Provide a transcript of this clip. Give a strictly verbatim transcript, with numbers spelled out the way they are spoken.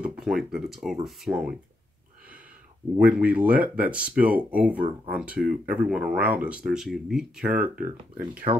The point that it's overflowing. When we let that spill over onto everyone around us, there's a unique character and countenance.